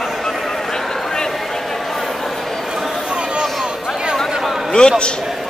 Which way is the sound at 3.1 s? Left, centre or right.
Right.